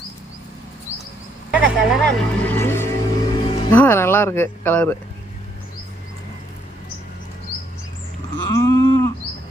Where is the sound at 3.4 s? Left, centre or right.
Centre.